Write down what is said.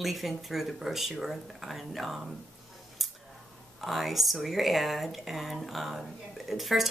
Leafing through the brochure, and I saw your ad, and the first